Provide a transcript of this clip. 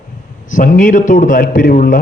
സംഗീതത്തോട് താല്പര്യമുള്ള.